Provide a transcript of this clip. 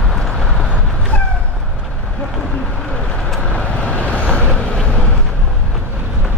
(no speech)